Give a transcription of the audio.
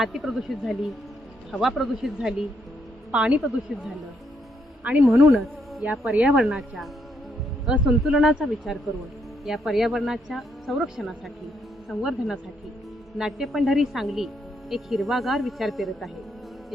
माती प्रदूषित झाली, हवा प्रदूषित झाली, पाणी प्रदूषित झालं आणि म्हणूनच या पर्यावरणाच्या असंतुलनाचा विचार करून या पर्यावरणाच्या संरक्षणासाठी, संवर्धनासाठी नाट्यपंढरी सांगली एक हिरवागार विचार पेरत आहे.